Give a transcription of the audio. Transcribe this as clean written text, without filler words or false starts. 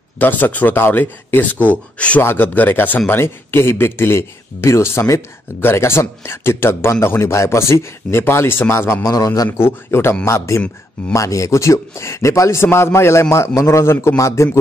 दर्शक श्रोताहरूले यसको स्वागत गरेका छन् भने केही व्यक्तिले विरोध समेत गरेका छन्। टिकटक बन्द हुने भएपछि नेपाली समाजमा मनोरञ्जनको एउटा माध्यम मानिएको थियो। नेपाली समाजमा यसलाई मनोरञ्जनको माध्यमको।